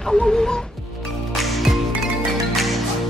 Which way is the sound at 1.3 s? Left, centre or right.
Centre.